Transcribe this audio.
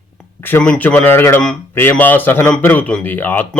క్షమించమని అడగడం, ప్రేమ, సహనం పెరుగుతుంది. ఆత్మ.